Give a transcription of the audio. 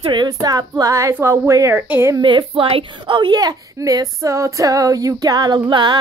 Through stoplights while we're in mid-flight. Oh yeah, mistletoe, you got a lot.